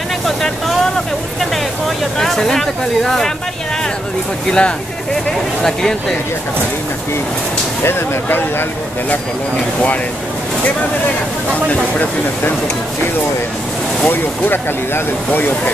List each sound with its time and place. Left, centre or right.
0.4 s a sound: centre
2.1 s speech: centre
4.5 s speech: centre
7.8 s speech: left
14.0 s speech: left